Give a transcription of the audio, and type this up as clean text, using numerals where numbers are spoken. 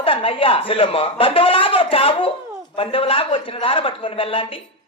అన్నయ్యా చెల్లమ్మ. బంధువులాగా వచ్చావు, బంధువులాగా వచ్చిన దారి పట్టుకొని వెళ్ళండి.